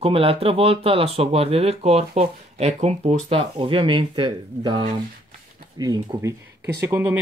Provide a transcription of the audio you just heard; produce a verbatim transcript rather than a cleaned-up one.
Come l'altra volta, la sua guardia del corpo è composta ovviamente dagli incubi, che secondo me